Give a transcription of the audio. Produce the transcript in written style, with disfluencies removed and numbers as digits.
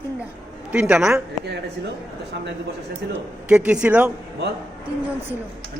তিনটা না? কে কি ছিল? তিনজন ছিল।